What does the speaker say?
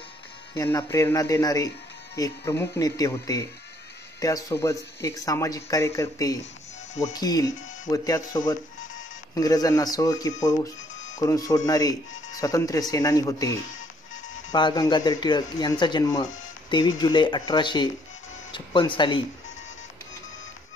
यांना प्रेरणा देणारे एक प्रमुख नेते होते. त्याचसोबत एक सामाजिक कार्यकर्ते, वकील व त्याचसोबत इंग्रजांना सळो की पळो करून सोडणारे स्वातंत्र्य सेनानी होते. बाळ गंगाधर टिळक यांचा जन्म 23 जुलै 1856 साली.